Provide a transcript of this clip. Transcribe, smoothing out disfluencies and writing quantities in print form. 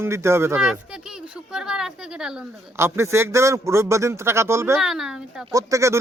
দিতে হবে তাদের। আজকে কি শুক্রবার, আজকে কি লোন দেবে? আপনি চেক দেবেন, রবিবার দিন টাকা তুলবে। না না, আমি তা প্রত্যেকে।